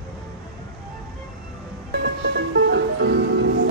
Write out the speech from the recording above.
(no speech)